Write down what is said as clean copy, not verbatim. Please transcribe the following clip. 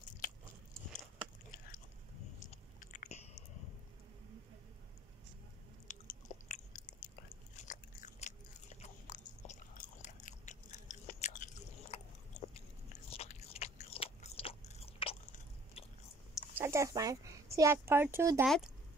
Satisfying. See, that's part two, that.